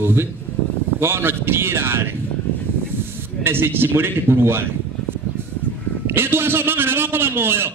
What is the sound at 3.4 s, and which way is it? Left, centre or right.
A man's voice, right.